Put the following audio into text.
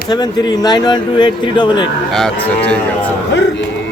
739128388। আচ্ছা, ঠিক আছে।